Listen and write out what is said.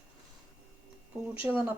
Получила на.